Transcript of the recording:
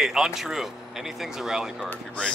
Untrue. Anything's a rally car if you break.